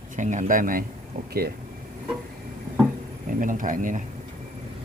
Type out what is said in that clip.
ใช้งานได้ไหมโอเค ไม่ต้องถ่ายอย่างนี้นะ